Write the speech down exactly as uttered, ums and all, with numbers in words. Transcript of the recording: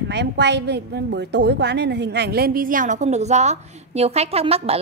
Mà em quay buổi tối quá nên là hình ảnh lên video nó không được rõ. Nhiều khách thắc mắc bảo.